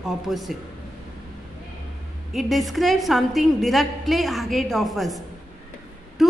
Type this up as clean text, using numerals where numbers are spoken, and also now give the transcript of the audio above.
Opposite. It describes something directly ahead of us.